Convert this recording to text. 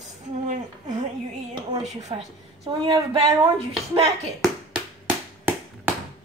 When you eat an orange too fast. So when you have a bad orange, you smack it.